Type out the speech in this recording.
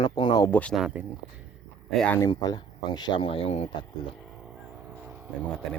Na pong naubos natin. Ay, anim pala. Pang siyam ngayong tatlo. May mga tanim.